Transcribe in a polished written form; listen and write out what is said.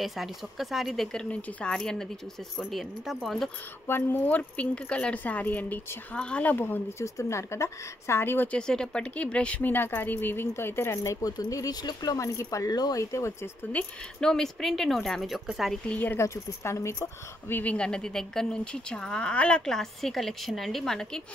శారీస్ ఒక్కసారి దగ్గర నుంచి శారీ అన్నది చూసేసుకోండి ఎంత బాగుందో. One more pink colour sari అండి, చాలా బాగుంది. చూస్తున్నారు కదా, శారీ వచ్చేసేటప్పటికి బ్రష్ మీనాకారి వీవింగ్తో అయితే రన్ అయిపోతుంది. రిచ్ లుక్లో మనకి పల్లో అయితే వచ్చేస్తుంది. No misprint, no damage. ఒక్కసారి క్లియర్గా చూపిస్తాను మీకు వీవింగ్ అన్నది దగ్గర నుంచి. చాలా క్లాసీ కలెక్షన్ అండి మనకి.